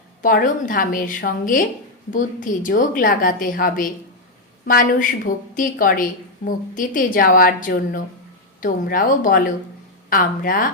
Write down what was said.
পরমধামের সঙ্গে বুদ্ধিযোগ লাগাতে হবে। মানুষ ভক্তি করে মুক্তিতে যাওয়ার জন্য। তোমরাও বলো, আমরা।